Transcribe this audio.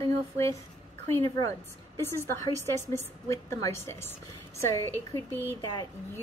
Starting off with Queen of Rods. This is the hostess with the mostess. So it could be that you